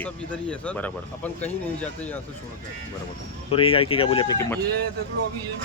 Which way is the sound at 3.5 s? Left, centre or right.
Left.